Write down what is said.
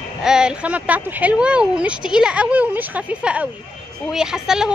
الخامة بتاعته حلوة ومش تقيلة قوي ومش خفيفة قوي، وحاسه اللي هو.